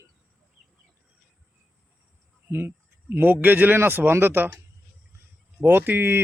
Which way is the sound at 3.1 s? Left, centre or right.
Right.